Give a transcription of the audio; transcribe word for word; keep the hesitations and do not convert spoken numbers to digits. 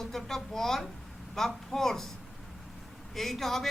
উত্তরটা বল বা ফোর্স, এইটা হবে।